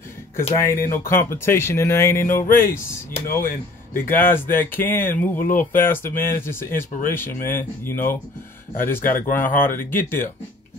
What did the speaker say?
Because I ain't in no competition and I ain't in no race, you know. And the guys that can move a little faster, man, it's just an inspiration, man. You know, I just got to grind harder to get there.